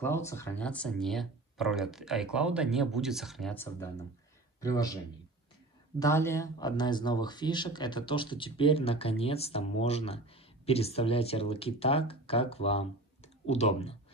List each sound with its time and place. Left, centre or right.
0.0 s a man's voice: centre